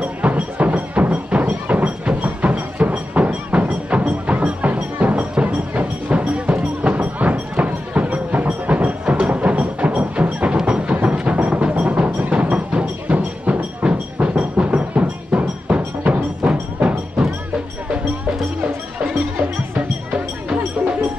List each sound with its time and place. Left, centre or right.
0.0 s music: right